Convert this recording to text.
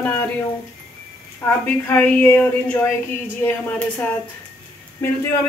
बना रही हूँ, आप भी खाइए और इन्जॉय कीजिए हमारे साथ। मिलती हूँ।